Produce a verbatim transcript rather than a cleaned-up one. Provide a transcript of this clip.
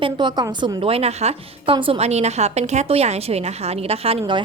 เป็นตัวกล่องสุ่มด้วยนะคะ กล่องสุ่มอันนี้นะคะ เป็นแค่ตัวอย่างเฉยๆนะคะอันนี้ราคา